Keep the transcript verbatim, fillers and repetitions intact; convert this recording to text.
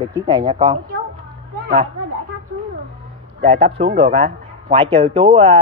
Được chiếc này nha con. Chú, cái này có để thấp xuống được. Để thấp xuống được hả? Ngoại trừ chú.